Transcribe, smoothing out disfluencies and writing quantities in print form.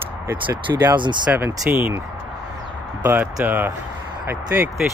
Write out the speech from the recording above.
It's a 2017, but I think they